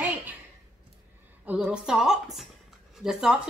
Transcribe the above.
A little salt. The salt